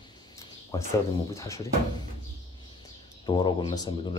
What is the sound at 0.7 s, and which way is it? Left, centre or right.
Speech, centre.